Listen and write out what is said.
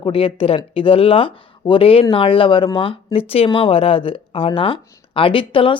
கூடிய திறன், இதெல்லாம் ஒரே நாளில் வருமா? நிச்சயமாக வராது. ஆனால் அடித்தளம்.